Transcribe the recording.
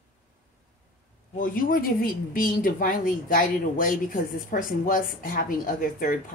Well, you were being divinely guided away because this person was having other third